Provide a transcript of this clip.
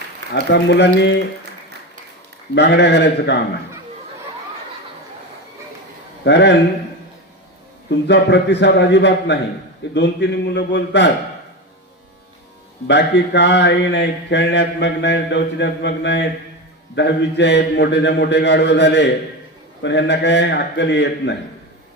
आता मुलांनी बांगड्या घालायचं काम आहे, कारण तुमचा प्रतिसाद अजिबात नाही. ते दोन तीन मुलं बोलतात, बाकी काही नाही. खेळण्यात मग्न आहेत, डवचण्यात मग्न आहेत, दहावीचे आहेत, मोठेच्या मोठे गाढव झाले, पण ह्यांना काय अक्कल येत नाही.